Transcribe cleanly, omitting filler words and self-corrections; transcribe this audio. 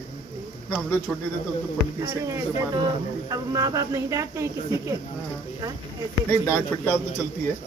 हम लोग छोटे थे तब तो पड़ती। अरे ऐसे तो अब माँ बाप नहीं डांटते हैं किसी के, हाँ, ऐसे। नहीं, डांट फटकार तो चलती है।